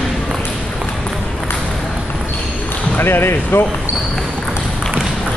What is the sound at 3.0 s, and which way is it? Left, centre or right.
Basketball bounce, left.